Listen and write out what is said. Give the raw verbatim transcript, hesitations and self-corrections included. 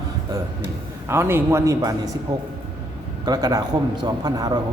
เออนี่เอานี่งวดนี้บาดนี้สิบหก กรกฎาคม สองพันห้าร้อย